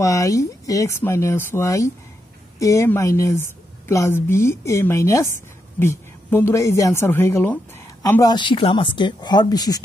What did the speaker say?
Y, X minus Y, A minus plus B, A minus B. বন্ধুরা, এই যে answer হয়ে গেল। আমরা শিখলাম আজকে হর বিশিষ্ট।